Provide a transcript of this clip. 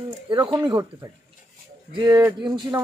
এরকমই ঘটতে থাকে যে টিএমসি।